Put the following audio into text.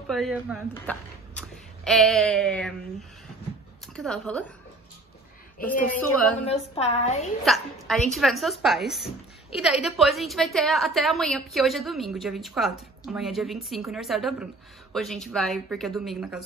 Pai amado. Tá. O que eu tava falando? Eu estou suando. Eu vou nos meus pais. Tá, a gente vai nos seus pais. E daí depois a gente vai ter até amanhã, porque hoje é domingo, dia 24. Amanhã é dia 25, aniversário da Bruna. Hoje a gente vai, porque é domingo na casa